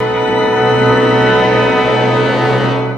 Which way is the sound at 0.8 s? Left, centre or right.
Centre.